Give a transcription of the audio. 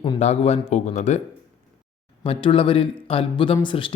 ഉണ്ടാകുവാൻ പോകുന്നത്. മറ്റുള്ളവരിൽ അത്ഭുതം സൃഷ്ടി.